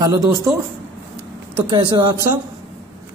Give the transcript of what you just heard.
Hello दोस्तों, तो कैसे हो आप सब।